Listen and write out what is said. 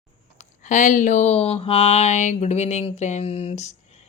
Hello, hi, good evening friends.